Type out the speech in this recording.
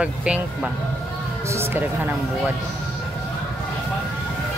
Pink ba? Sus, kadaghan ang buwad.